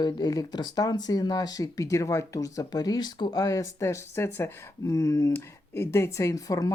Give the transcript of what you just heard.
Електростанції наші, підірвати ту ж Запорізьку АЕС теж, все це йдеться інформація.